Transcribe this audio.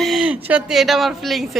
সত্যি এটা আমার ফিলিংস।